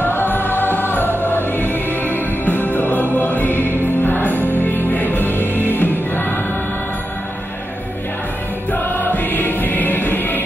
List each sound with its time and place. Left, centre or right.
0.0 s music: left
8.7 s music: left